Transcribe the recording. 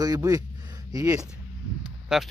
Грибы есть. Так что.